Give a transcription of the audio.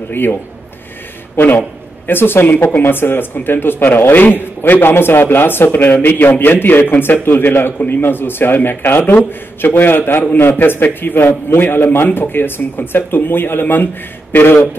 Río. Bueno, esos son un poco más de los contentos para hoy. Hoy vamos a hablar sobre el medio ambiente y el concepto de la economía social mercado. Yo voy a dar una perspectiva muy alemán porque es un concepto muy alemán, pero